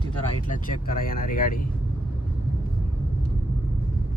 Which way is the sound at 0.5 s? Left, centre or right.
Left.